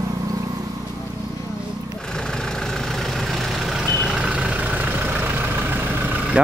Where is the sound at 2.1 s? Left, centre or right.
Centre.